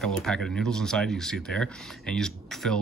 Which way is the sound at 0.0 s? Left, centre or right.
Centre.